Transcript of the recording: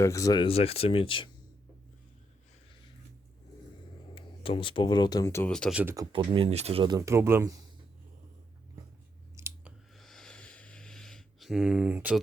Jak zechce mieć tą z powrotem, to wystarczy tylko podmienić, to żaden problem. Co